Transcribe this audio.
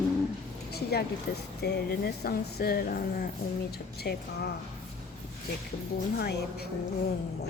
시작이 됐을 때 르네상스라는 의미 자체가 이제 그 문화의 부흥 뭐.